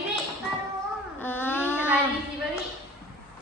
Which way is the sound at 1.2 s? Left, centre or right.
Centre.